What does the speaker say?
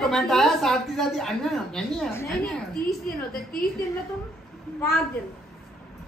Comment आया साथ के साथ ही अन्ना। नहीं, 30 दिन होते, 30 दिन में तुम 5 दिन।